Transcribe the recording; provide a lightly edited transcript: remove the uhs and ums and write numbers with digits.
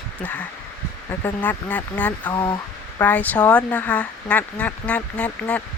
นะคะ แล้วก็งัดงัดงัดเอาปลายช้อนนะคะ งัดงัดงัดงัดงัด